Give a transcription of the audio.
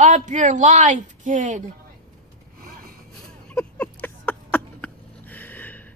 Up your life, kid.